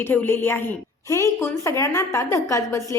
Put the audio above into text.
ठेवलेली आहे. हे ऐकून सगळ्यांना आता धक्काच बसले.